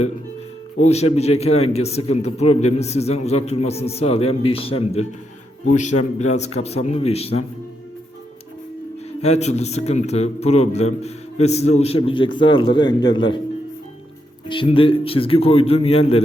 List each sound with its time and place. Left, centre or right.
0.9 s a man's voice: left
9.2 s a man's voice: left
14.4 s a man's voice: left